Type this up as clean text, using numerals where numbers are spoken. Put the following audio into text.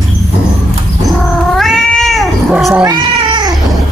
Ya sayang.